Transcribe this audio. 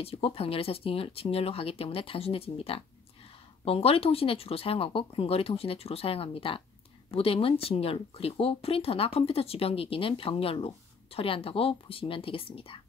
지고 병렬에서 직렬로 가기 때문에 단순해집니다. 원거리 통신에 주로 사용하고 근거리 통신에 주로 사용합니다. 모뎀은 직렬, 그리고 프린터나 컴퓨터 주변 기기는 병렬로 처리한다고 보시면 되겠습니다.